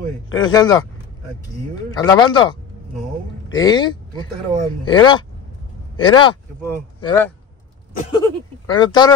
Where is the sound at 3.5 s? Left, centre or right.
Centre.